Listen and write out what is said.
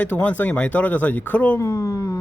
사이트 호환성이 많이 떨어져서 이 크롬.